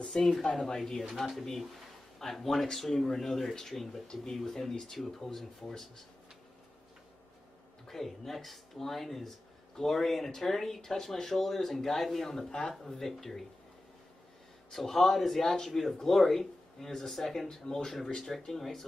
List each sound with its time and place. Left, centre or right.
0.0 s speech: centre
2.1 s speech: centre
4.1 s speech: centre
4.4 s speech: centre
7.9 s speech: centre
13.0 s speech: centre
14.7 s speech: centre